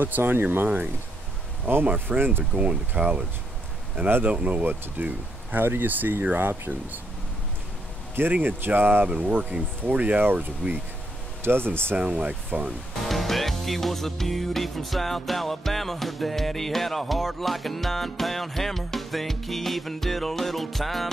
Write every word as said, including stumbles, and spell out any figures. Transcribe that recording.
What's on your mind? All my friends are going to college, and I don't know what to do. How do you see your options? Getting a job and working forty hours a week doesn't sound like fun. Becky was a beauty from South Alabama. Her daddy had a heart like a nine-pound hammer. Think he even did a little time.